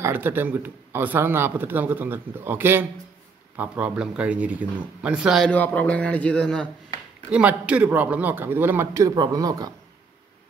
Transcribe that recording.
അടുത്ത ടേം കിട്ടും. അവസാനം 48 നമുക്ക് തന്നിട്ടുണ്ട്. ഓക്കെ, ആ പ്രോബ്ലം കഴിഞ്ഞിരിക്കുന്നു. മനസ്സിലായാലോ ആ പ്രോബ്ലം എങ്ങനെയാണ് ചെയ്തതെന്ന്? ഇനി മറ്റൊരു പ്രോബ്ലം നോക്കാം. ഇതുപോലെ മറ്റൊരു പ്രോബ്ലം നോക്കാം.